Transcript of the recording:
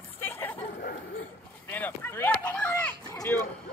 Stand up. 3, 2.